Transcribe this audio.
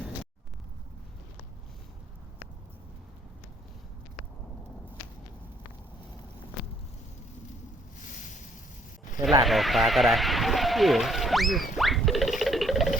ได้ลากออกปลาก็ได้